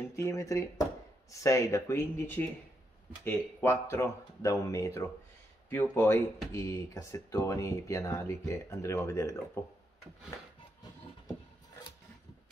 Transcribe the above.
Centimetri, 6 da 15 e 4 da 1 metro, più poi i cassettoni, i pianali che andremo a vedere dopo.